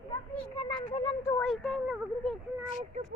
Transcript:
দেখো, এখানে আমি বললাম তো ওইটাই নেবো, কিন্তু এখানে আরেকটু।